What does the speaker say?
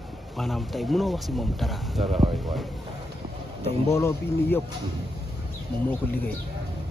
Maanaam tey mënoo wax si moom dara. Dara, waay waay. Tey mbooloo bi nii yëpp, moom moo ko liggéey.